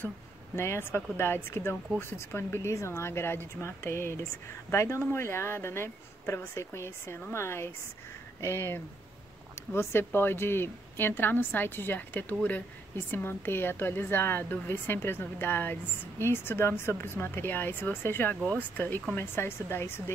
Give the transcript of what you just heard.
Né? As faculdades que dão curso disponibilizam lá a grade de matérias. Vai dando uma olhada, né? Para você ir conhecendo mais. Você pode entrar no site de arquitetura e se manter atualizado, ver sempre as novidades, ir estudando sobre os materiais. Se você já gosta e começar a estudar isso.